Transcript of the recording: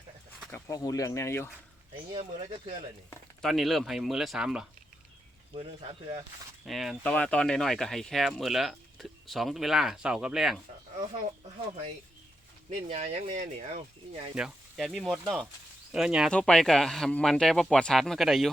ก็พอฮู้เรื่องแหน่อยู่ ให้เหยื่อมื้อละจักเทื่อล่ะนี่ ตอนนี้เริ่มให้มื้อละสามเหรอ มื้อหนึ่งสามเทื่อ แม่น แต่ว่าตอนน้อยๆ ก็ให้แค่มื้อละสองเวลา เช้ากับแลง เอา เฮาให้เน้นหญ้าหยังแน่นี่ เอา มีหญ้า เดี๋ยว หญ้ามีมดเนาะ เออ หญ้าทั่วไปก็มั่นใจว่าปลอดสารมันก็ได้อยู่